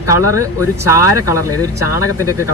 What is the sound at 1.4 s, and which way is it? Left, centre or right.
Speech, left.